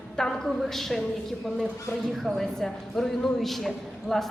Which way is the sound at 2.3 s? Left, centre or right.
Centre.